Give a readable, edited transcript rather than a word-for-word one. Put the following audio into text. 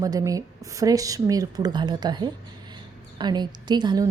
मध्ये मी फ्रेश मिरपूड घालत आहे आणि ती घालून.